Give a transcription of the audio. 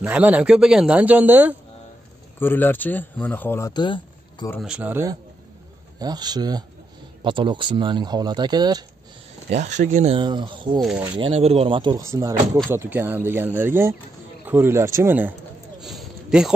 Nayman ham ko'p ekanda Andijonda. Ko'ringlarchi, mana holati, ko'rinishlari yaxshi. Patolog qismlarining holati akalar yaxshigina. Xo'p, yana bir bor motor qismlarini ko'rsatib ukam deganlarga ko'ringlarchi mana.